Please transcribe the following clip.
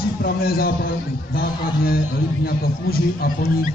Přípravné základně Lipňakov muži a po nich.